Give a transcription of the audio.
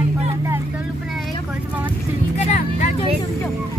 Kolam dah, kita lupa nak rekod sebab masa tu. Dah, jom, jom, jom.